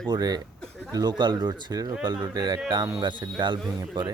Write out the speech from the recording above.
উপরে local road ছিল, local রোডের একটা আম গাছের ডাল ভেঙে পড়ে।